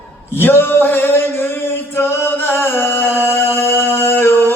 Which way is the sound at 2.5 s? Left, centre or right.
Left.